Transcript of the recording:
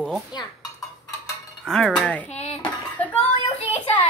Yeah. All right. Go Yoshi.